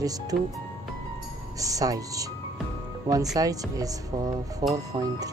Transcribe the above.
Is two size. One size is for 4.3.